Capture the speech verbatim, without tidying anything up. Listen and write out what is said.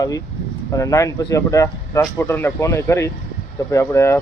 આવી અને નાઇન પછી આપણે ટ્રાન્સપોર્ટરને ફોન કરી કે ભાઈ આપણે.